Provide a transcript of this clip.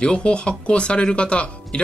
両方発行される方いら